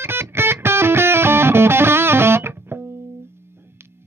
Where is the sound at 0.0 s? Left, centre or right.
Right.